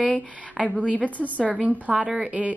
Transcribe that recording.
I believe it's a serving platter. It